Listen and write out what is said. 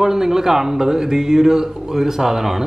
അപ്പോൾ നിങ്ങൾ കാണേണ്ടത് ഇത് ഈ ഒരു സാധനമാണ്.